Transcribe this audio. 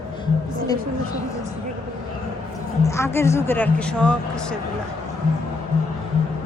আগের যুগের আর কি সব কিছু এগুলা।